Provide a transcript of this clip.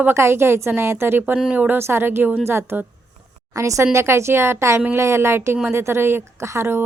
बाबा काही घ्यायचं नाही, तरी पण एवढं सारं घेऊन जातो. आणि संध्याकाळच्या टायमिंगला या लायटिंगमध्ये तर एक हार.